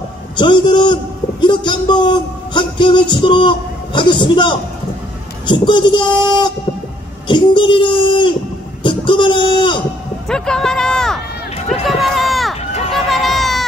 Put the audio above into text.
저희들은 이렇게 한번 함께 외치도록 하겠습니다. 주가조작 김건희를 특검하라! 특검하라! 특검하라! 특검하라!